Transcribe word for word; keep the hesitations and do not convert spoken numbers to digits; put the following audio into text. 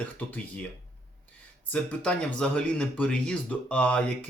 Хто ти є. Це питання взагалі не переїзду, а яке.